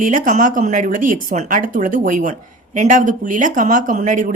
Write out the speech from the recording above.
கமாக்க முன்னாடி உள்ளது x1, அடுத்து உள்ளது y1. ரெண்டாவது புள்ளியில கமாக்க முன்னாடி.